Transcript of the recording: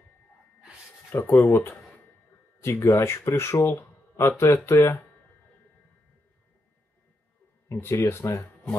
Такой вот тягач пришел АТТ. Интересная.